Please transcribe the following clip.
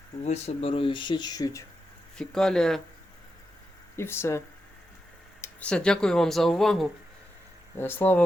Висоберу ще чуть-чуть фекалія. І все. Все, дякую вам за увагу. Слава.